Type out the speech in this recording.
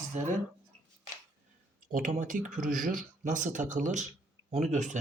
Sizlere otomatik pürüjür nasıl takılır onu göstereceğim.